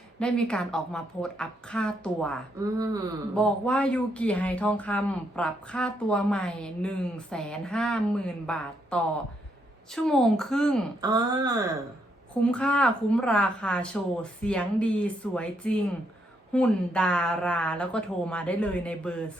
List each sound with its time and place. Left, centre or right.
0.2 s speech: centre
2.6 s speech: centre
3.3 s speech: centre
11.0 s speech: centre
12.4 s speech: centre